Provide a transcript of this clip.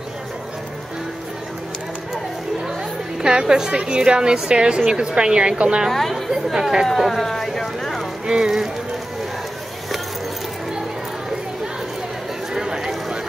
Can I push you down these stairs and you can sprain your ankle now? Okay, cool. I don't know. Mm.